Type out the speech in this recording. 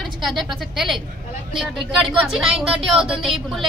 నుంచి కదే ప్రసక్తే లేదు. ఇక్కడికి వచ్చి 9:30 అవుతుంది. ఇప్పుడు.